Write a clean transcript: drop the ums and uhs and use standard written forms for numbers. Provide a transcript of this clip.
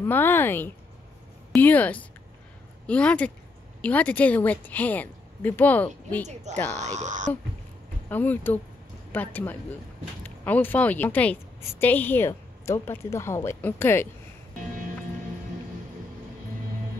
Mine. Yes. You have to take it with hand before we died. I will go back to my room. I will follow you. Okay, stay here. Go back to the hallway. Okay.